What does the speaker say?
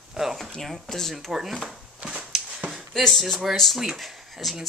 Oh, you know, this is important. This is where I sleep. As you can